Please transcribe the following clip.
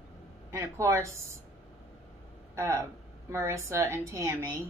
And of course, Marissa and Tammy.